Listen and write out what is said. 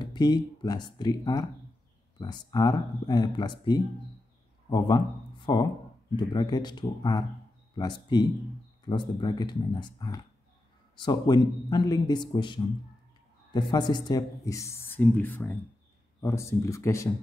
P plus 3r plus r plus p over 4 into bracket 2r plus p close the bracket minus r. So when handling this question, the first step is simplifying or simplification.